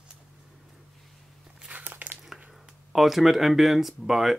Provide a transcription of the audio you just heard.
Ultimate Ambience by